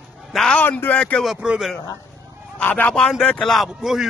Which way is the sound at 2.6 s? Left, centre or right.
Left.